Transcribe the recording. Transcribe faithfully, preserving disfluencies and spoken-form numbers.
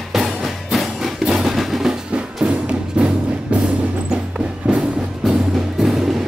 (no speech)